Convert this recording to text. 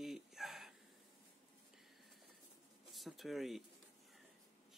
It's not very.